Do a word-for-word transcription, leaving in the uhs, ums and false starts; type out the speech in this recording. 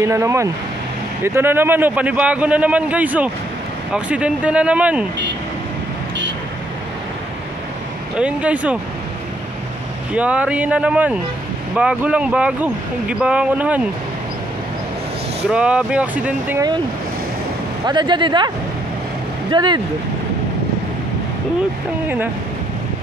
Na naman. Ito na naman oh, panibago na naman guys oh. Aksidente na naman. Ayun guys oh. Yari na naman. Bago lang, bago. Giba ang unahan. Grabe ang aksidente ngayon. Ada jadid ha? Jadid. Putang ina.